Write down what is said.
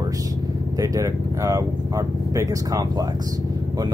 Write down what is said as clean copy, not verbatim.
They did our biggest complex. Well,